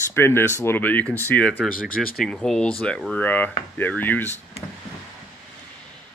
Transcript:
Spin this a little bit, you can see that there's existing holes that were used.